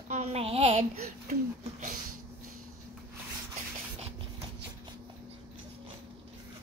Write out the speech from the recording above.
On my head.